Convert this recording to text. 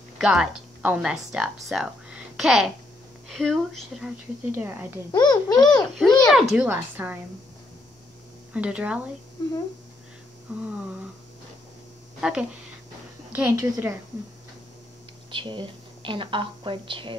Got all messed up. So, okay. Who should I truth or dare? I did. Me. Who did I do last time? I did Raleigh? Mm-hmm. Oh. Okay. Okay, truth or dare. Truth. And awkward truth.